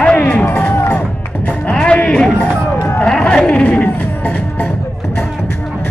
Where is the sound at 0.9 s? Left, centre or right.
Left.